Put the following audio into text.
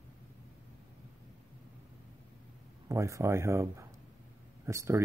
Wi-Fi hub. That's 30.